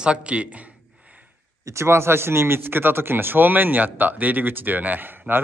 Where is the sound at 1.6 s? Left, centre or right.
Right.